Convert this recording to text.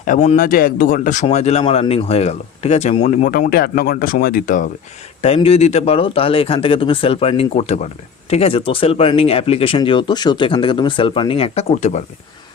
এমন না যে 1-2 ঘন্টা সময় দিলাম আর আর্নিং হয়ে গেল, ঠিক আছে? মোটামুটি 8-9 ঘন্টা সময় দিতে হবে। টাইম যদি দিতে পারো, তাহলে এখান থেকে তুমি সেলফ আর্নিং করতে পারবে, ঠিক আছে? তো self earning application যেহেতু, সেহেতু এখান থেকে তুমি সেলফ আর্নিং একটা করতে পারবে।